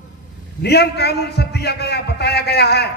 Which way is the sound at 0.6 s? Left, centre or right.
Left.